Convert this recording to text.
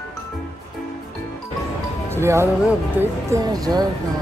चलिए आ रहे अब देखते हैं जाए।